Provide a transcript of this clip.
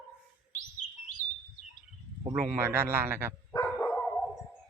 ผมลงมาด้านล่างแล้วครับ